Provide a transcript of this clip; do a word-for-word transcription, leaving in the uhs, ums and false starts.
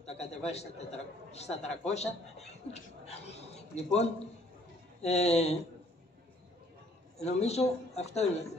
Τα κατεβάσει στα, τετρα... στα τριακόσια. Λοιπόν, ε, νομίζω αυτό είναι.